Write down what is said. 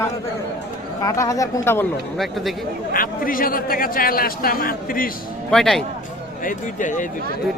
কাটা হাজার কোনটা বললো আমরা একটু দেখি। 38,000 টাকা চাই লাস্ট টাইম, 38। কয়টাই? এই দুইটাই, এই দুইটাই।